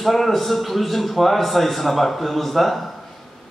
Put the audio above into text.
Uluslararası turizm fuar sayısına baktığımızda.